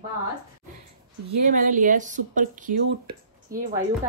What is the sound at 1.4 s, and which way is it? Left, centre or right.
Speech, right.